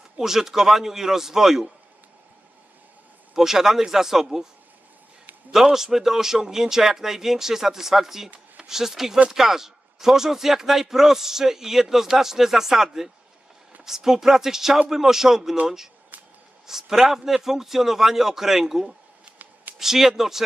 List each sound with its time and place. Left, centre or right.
0.2 s speech: centre
3.3 s speech: centre
5.5 s speech: centre
16.1 s a sound: right
16.6 s speech: centre